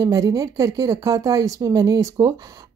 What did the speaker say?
Marinate करके रखा था। इसमें मैंने इसको